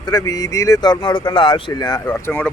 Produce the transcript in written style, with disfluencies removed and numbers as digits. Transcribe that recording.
ഇത്ര വീതിയിൽ തുറന്നു കൊടുക്കേണ്ട ആവശ്യമില്ല, കുറച്ചും കൂടെ.